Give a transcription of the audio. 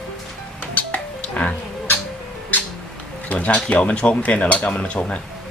อ่ะ ส่วนชาเขียวมันชกไม่เป็นเดี๋ยวเราจะเอามันมาชกนะ